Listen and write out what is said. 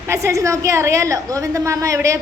Message നോക്കിയാൽ അറിയാലോ ഗോവിന്ദമാമ എവിടെയാ.